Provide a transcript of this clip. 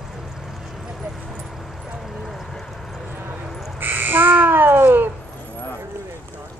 Time.